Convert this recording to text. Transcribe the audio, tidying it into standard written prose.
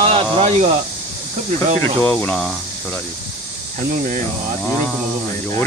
아, 도라지가 커피를 좋아하구나. 도라지. 잘 먹네. 아, 이런 거 먹으면.